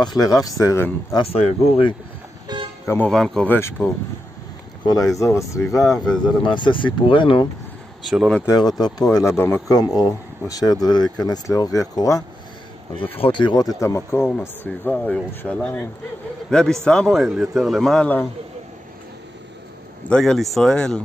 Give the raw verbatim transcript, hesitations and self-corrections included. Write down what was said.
הפך לרב סרן, אסא יגורי, כמובן כובש פה כל האזור, הסביבה, וזה למעשה סיפורנו, שלא נתאר אותו פה, אלא במקום, או לשבת ולהיכנס לעובי הקורה. אז לפחות לראות את המקום, הסביבה, ירושלים. נבי סמואל יותר למעלה, דגל ישראל.